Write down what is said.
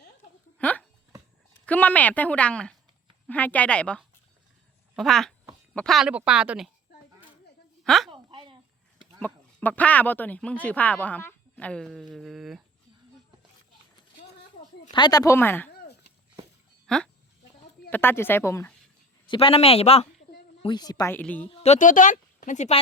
ฮะ คือมาแหมบแท้หูดังน่ะ หายใจได้บ่ บักพา บักพาหรือบักปลาโตนี้ ฮะ บักพาบ่โตนี้ มึงชื่อพาบ่หำ เออ ไผตัดผมให้น่ะ ฮะ ไปตัดอยู่ไสผมน่ะ สิไปนำแม่อยู่บ่ อุ้ย สิไปอีหลี ตวน ตวน ตวน มันสิไป